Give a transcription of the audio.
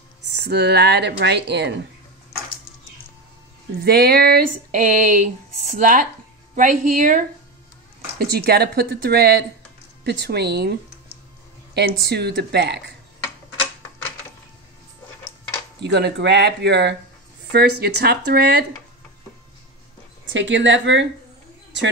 Slide it right in. There's a slot right here that you got to put the thread between and to the back. You're going to grab your top thread, take your lever, turn